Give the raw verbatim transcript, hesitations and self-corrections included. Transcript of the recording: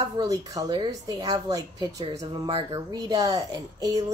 Really colors. They have like pictures of a margarita, an alien.